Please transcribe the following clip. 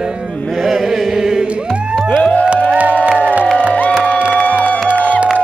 May.